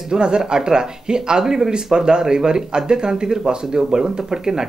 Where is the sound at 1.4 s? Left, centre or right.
Centre.